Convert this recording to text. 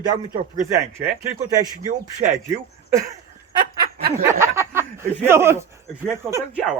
Dał mi to w prezencie, tylko też nie uprzedził, że to tak działa.